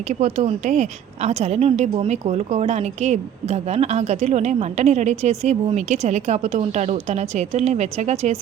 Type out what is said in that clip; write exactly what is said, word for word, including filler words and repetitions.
వణికిపోతూ ఉంటే ఆ చలి నుండి భూమి కోలుకోవడానికి గగన్ ఆ గదిలోనే మంటని రెడీ చేసి భూమికి చలి కాపుతూ ఉంటాడు. తన చేతుల్ని వెచ్చగా చేసి.